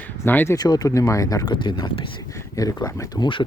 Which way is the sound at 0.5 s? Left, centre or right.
Left.